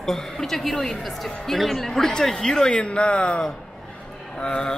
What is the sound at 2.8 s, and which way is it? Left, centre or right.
Speech, left.